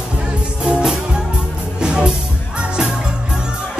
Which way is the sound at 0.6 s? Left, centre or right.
Centre.